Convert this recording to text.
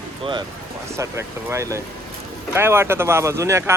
बर, पाच सहा ट्रॅक्टर राहिलाय. काय वाटत बाबा, जुन्या काळात?